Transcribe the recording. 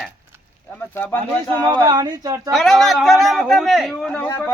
તમે સંબંધ હોય તો આની સુમાબા, આવે. આની ચર્ચા કરો, કરો વાત કરો આના હું તમે. થયું ને હું.